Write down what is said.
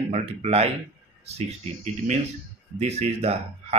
Multiply 16. It means this is the